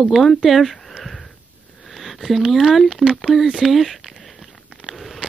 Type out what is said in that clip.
Gunter. Genial, no puede ser.